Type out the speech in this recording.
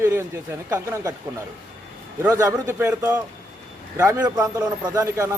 చేసేందుకు కంకణం కట్టుకున్నారు. ఈరోజు అభివృద్ధి పేరుతో గ్రామీణ ప్రాంతంలో ఉన్న ప్రజానికాన్ని.